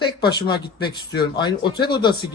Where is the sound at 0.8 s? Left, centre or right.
Left.